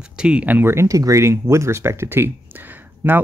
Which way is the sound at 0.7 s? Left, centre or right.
Right.